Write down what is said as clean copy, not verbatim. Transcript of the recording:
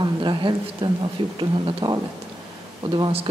Andra hälften av 1400-talet. Och det var en